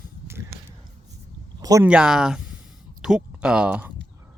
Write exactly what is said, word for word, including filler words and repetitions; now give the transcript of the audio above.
พ่นยา ทุกเอ่อ